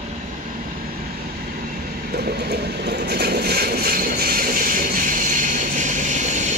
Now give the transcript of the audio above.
(no speech)